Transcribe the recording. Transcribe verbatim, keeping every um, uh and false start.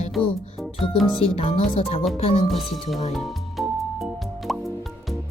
말고 조금씩 나눠서 작업하는 것이 좋아요.